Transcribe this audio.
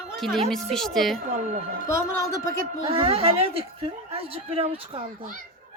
Kiliğimiz pişti. Vallahi. Babamın aldığı paket bulgur. He, eledik tüm. Azıcık bir avuç kaldı.